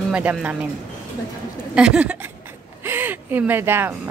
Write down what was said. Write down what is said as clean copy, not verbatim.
Madam namin. Hey, madam.